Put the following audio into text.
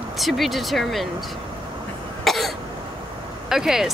To be determined. Okay,